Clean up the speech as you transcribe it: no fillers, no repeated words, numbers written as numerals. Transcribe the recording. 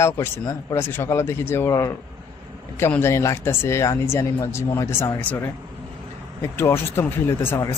খেয়াল করছি না। পরে আজকে সকালে দেখি যে ওর কেমন জানি লাগতেছে, আনিজি আনিজি মনে হইতেছে আমার কাছে, ওরে একটু অসুস্থ ফিল হইতেছে আমার কাছে।